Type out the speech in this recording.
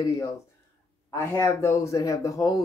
Videos. I have those that have the whole